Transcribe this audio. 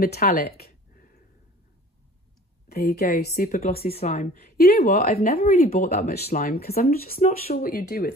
Metallic. There you go, super glossy slime. You know what? I've never really bought that much slime because I'm just not sure what you do with